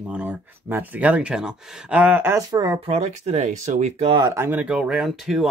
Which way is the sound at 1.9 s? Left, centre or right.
Right.